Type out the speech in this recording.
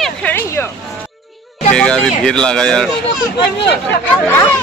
देखेगा अभी भीड़ लगा यार।